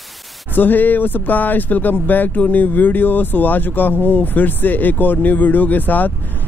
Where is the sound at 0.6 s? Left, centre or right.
Left.